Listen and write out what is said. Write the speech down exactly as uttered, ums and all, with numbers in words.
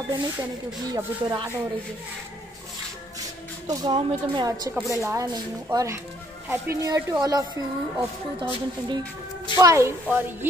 कपड़े नहीं पहने क्योंकि अभी तो रात हो रही है, तो गांव में तो मैं अच्छे कपड़े लाया नहीं हूँ। और happy new year to all of you of two thousand twenty five. और ये।